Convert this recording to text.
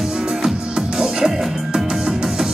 Okay.